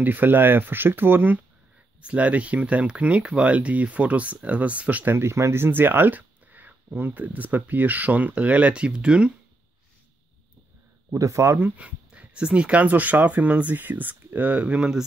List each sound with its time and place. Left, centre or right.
0.0 s speech: right
2.0 s speech: centre
5.1 s speech: right; by 9.3 s centre
11.1 s speech: right
11.8 s speech: centre